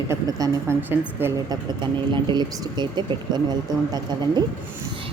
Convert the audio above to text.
వెళ్ళేటప్పుడు కానీ, ఫంక్షన్స్కి వెళ్ళేటప్పుడు కానీ ఇలాంటి లిప్స్టిక్ అయితే పెట్టుకొని వెళ్తూ ఉంటాం కదండి.